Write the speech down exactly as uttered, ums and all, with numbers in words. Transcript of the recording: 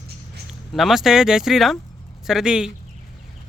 నమస్తే, జై శ్రీరామ్. సార్, ఇది.